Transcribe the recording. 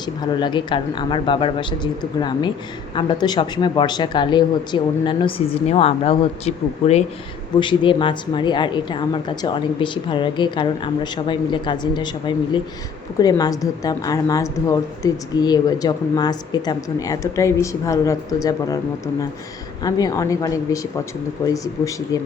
ভালো লাগে, কারণ আমার বাবার বাসা যেহেতু গ্রামে, আমরা তো সবসময় বর্ষাকালে হচ্ছে অন্যান্য সিজনেও আমরা হচ্ছে পুকুরে বড়শি দিয়ে মাছ মারি। আর এটা আমার কাছে অনেক বেশি ভালো লাগে, কারণ আমরা সবাই মিলে, কাজিনরা সবাই মিলে পুকুরে মাছ ধরতাম। আর মাছ ধরতে গিয়ে যখন মাছ পেতাম তখন এতটাই বেশি ভালো লাগতো যা বলার মতো না। আমি অনেক অনেক বেশি পছন্দ করি বড়শি দিয়ে।